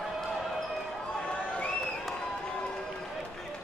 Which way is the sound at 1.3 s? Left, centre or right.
Centre.